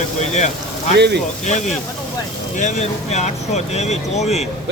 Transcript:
કોઈ લે. 823, 23 રૂપિયા, 823, 24.